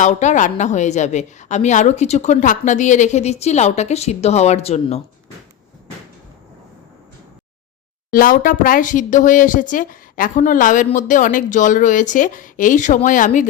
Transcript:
লাউটা রান্না হয়ে যাবে। আমি আরও কিছুক্ষণ ঢাকনা দিয়ে রেখে দিচ্ছি লাউটাকে সিদ্ধ হওয়ার জন্য। লাউটা প্রায় সিদ্ধ হয়ে এসেছে। এখনও লাউয়ের মধ্যে অনেক জল রয়েছে। এই সময় আমি